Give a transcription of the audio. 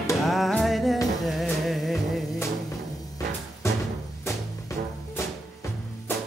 Night and day.